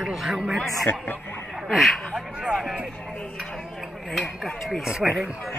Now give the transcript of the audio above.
Little helmets. They have got to be sweating.